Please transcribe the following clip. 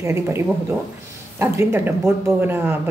ಇತ್ಯಾದಿ ಬರಿಬಹುದು. ಅದರಿಂದ ಡಂಬೋದ್ಭವನ.